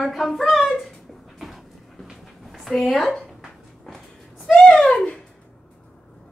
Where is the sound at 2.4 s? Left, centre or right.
Centre.